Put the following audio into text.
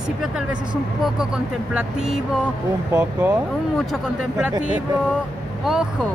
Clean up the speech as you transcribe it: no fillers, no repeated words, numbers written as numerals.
Principio tal vez es un poco contemplativo. Un poco. Un mucho contemplativo. Ojo.